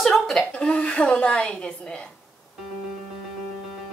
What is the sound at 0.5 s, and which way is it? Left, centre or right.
A woman's voice, left.